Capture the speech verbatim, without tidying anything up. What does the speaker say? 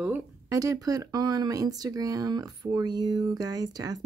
I did put on my Instagram for you guys to ask